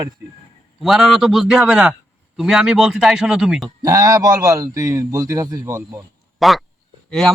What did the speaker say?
পারছি। তোমার আর অত বুঝতে হবে না, তুমি আমি বলছি তাই শোনো তুমি। হ্যাঁ বল বল, তুই বলতে চাচ্ছিস বল বল। এই।